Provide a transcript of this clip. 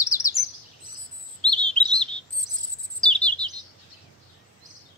(no speech)